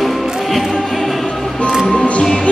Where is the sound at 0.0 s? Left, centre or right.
Centre.